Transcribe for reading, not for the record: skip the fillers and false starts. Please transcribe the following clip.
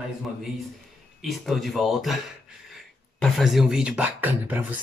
Mais uma vez, estou de volta para fazer um vídeo bacana para vocês.